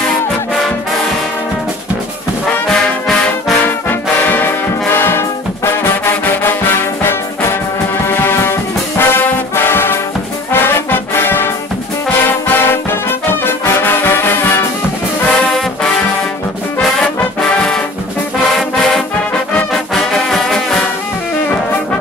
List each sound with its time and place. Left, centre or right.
4.3 s brass instrument: left
12.3 s music: left
13.5 s brass instrument: left
15.3 s brass instrument: centre
17.5 s brass instrument: centre
18.5 s music: centre
19.7 s brass instrument: centre